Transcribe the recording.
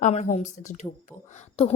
আমরা হোমস্টেতে ঢুকবো। তো।